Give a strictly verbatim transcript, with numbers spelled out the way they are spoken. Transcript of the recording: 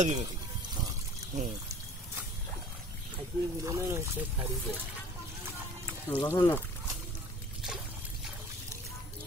হুম। না।